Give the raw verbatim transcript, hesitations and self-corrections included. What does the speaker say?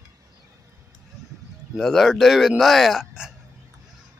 Now they're doing that.